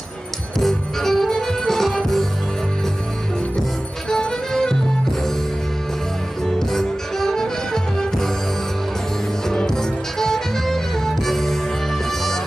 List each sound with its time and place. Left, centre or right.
0.6 s music: centre
4.1 s music: centre
6.4 s music: centre
9.5 s music: centre